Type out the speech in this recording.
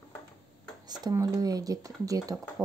Стимулює діток.